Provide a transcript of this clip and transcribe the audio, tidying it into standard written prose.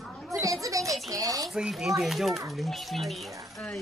这边给钱。这一点点就507。